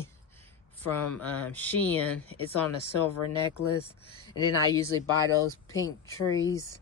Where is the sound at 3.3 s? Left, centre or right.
Left.